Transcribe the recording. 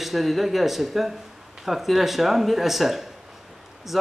Gerçekten takdire şayan bir eser.